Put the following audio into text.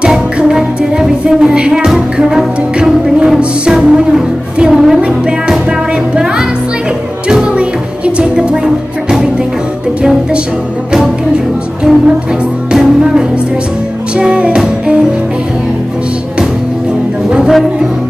Debt collected everything I had, corrupted company, and suddenly I'm feeling really bad about it. But honestly, I do believe you take the blame for everything. The guilt, the shame, the broken dreams in the place, memories, there's change in the weather.